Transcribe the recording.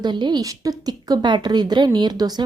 ಇಷ್ಟು ತಿಕ್ಕ ಬ್ಯಾಟ್ರ್ ಇದ್ದರೆ ನೀರು ದೋಸೆ.